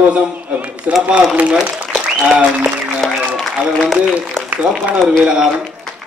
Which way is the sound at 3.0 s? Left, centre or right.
Centre.